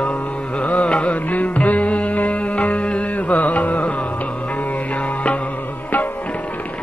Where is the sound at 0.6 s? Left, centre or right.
Left.